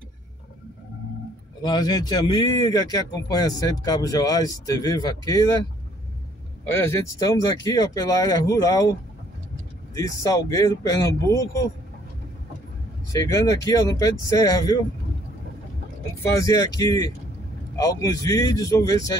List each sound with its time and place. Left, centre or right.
1.6 s speech: centre
6.7 s speech: centre
9.9 s speech: centre
13.1 s speech: centre
16.3 s speech: centre